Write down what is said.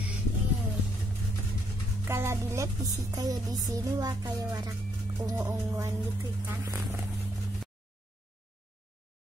Nih, kalau dilihat di sini kayak di sini wah kayak warna ungu-unguan gitu kan.